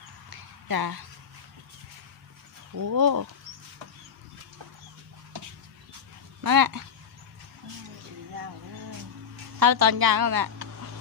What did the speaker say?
จ้ะ โอ้ มาแม่ ย่างเลย ถ้าตอนย่างเอาแม่